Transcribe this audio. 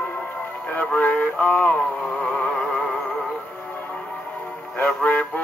Every hour, every